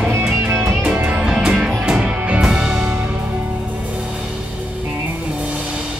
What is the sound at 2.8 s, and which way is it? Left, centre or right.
Music, right.